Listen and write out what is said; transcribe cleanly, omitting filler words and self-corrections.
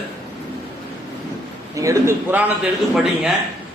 நீங்க எடுத்து புராணத்தை எடுத்து படிங்க.